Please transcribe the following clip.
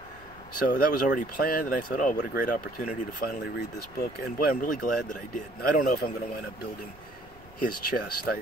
So that was already planned, and I thought, oh, what a great opportunity to finally read this book. And boy, I'm really glad that I did. And I don't know if I'm going to wind up building his chest.